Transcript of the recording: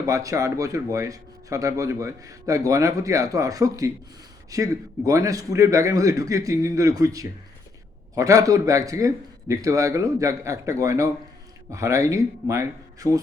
বাচ্চা 8 বছর বয়স, 7-8 বছর বয়স, তার গয়নার প্রতি এত আসক্তি, সে গয়না স্কুলের ব্যাগের মধ্যে ঢুকিয়ে 3 দিন ধরে খুঁজছে। হঠাৎ ওর ব্যাগ থেকে দেখতে পাওয়া গেল যা একটা গয়নাও হারায়নি, মায়ের সমস্ত।